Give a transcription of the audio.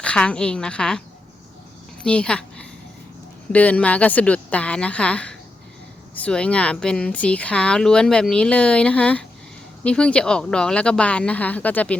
ครั้งเองนะคะ นี่ค่ะ เดินมาก็สะดุดตานะคะ สวยงามเป็นสีขาวล้วนแบบนี้เลยนะคะ นี่เพิ่งจะออกดอกแล้วก็บานนะคะ ก็จะเป็น